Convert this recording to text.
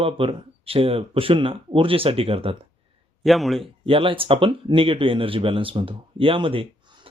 वापर पशूंना ऊर्जेसाठी करतात. यामुळे यालाच आपण negative energy balance म्हणतो. यामध्ये.